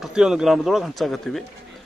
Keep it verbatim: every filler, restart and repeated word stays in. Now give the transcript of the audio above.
ಪ್ರತಿಯೊಂದು ಗ್ರಾಮದೊಳಗೆ ಹಂಚಾಕತ್ತೀವಿ.